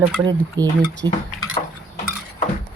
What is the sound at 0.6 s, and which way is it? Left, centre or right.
Speech, centre.